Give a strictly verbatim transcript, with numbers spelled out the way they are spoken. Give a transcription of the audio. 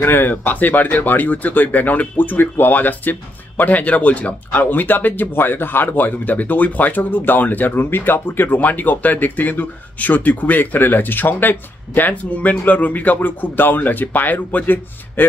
এখানে পাশেই বাড়িতে বাড়ি হচ্ছে, তো এই ব্যাকগ্রাউন্ডে প্রচুর একটু আওয়াজ আসছে। বাট হ্যাঁ, যেটা বলছিলাম, আর অমিতাভের যে ভয়েস, একটা হার্ড ভয়েস অমিতাভের, তো ওই ভয়েসটাও কিন্তু খুব দারুণ লাগছে। আর রণবীর কাপুরকে রোমান্টিক অবতারে দেখতে কিন্তু সত্যি খুবই এক্সাইটেড লাগছে। সংটায় ড্যান্স মুভমেন্টগুলো রণবীর কাপুরের খুব দারুণ লাগছে। পায়ের উপর যে